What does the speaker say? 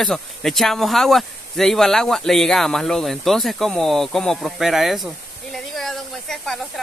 Eso, le echábamos agua, se iba al agua, le llegaba más lodo. Entonces, ¿cómo prospera eso? Y le digo yo a don Moisés, para los